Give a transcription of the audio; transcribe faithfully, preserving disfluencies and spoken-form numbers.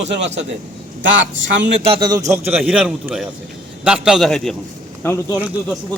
বছর বাচ্চাদের দাঁত, সামনের দাঁত একদম ঝকঝকা হীরার মতো হয়ে আছে। দাঁতটাও দেখাই দিই এখন। এখন তো অনেক দর্শক।